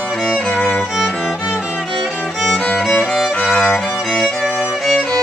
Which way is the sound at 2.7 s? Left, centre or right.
Centre.